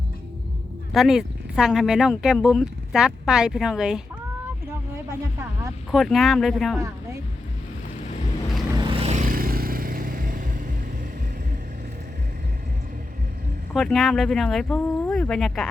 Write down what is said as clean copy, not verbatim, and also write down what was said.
ตอนนี้สั่งให้แม่น้องแก้มบุ๋มจัดไปพี่น้องเอ้ย พี่น้องเอ้ยบรรยากาศ โคตรงามเลยพี่น้อง ป่าเลย โคตรงามเลยพี่น้องเอ้ยโอ้ยบรรยากาศ